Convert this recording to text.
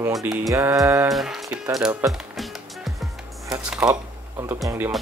Kemudian kita dapat head sculpt untuk yang di.